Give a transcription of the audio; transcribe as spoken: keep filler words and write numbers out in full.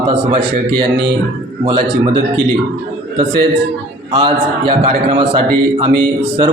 सुभाष शेळके यांनी मोलाची मदत केली. तसेच आज या कार्यक्रमासाठी आम्ही सर्व.